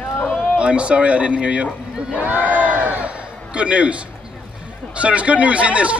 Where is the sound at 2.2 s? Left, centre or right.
Right.